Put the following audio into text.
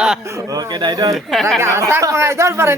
Okay na, idol. Ragasak, mga idol, para.